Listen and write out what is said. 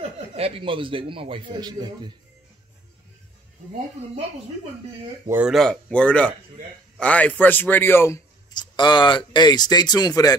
Happy Mother's Day. Where my wife at? She back there. If it weren't for the mothers, we wouldn't be here. Word up. Word up. All right, Fresh Radio. Hey, stay tuned for that.